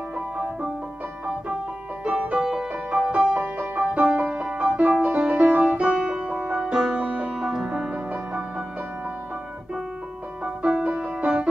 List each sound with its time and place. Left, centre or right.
2.0 s music: right
5.9 s music: centre
7.0 s music: right
10.4 s music: right